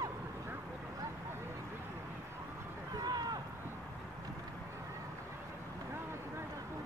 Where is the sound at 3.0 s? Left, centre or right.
Right.